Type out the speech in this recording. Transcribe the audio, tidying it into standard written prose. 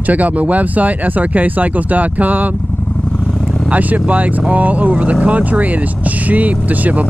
Check out my website, srkcycles.com. I ship bikes all over the country. It is cheap to ship a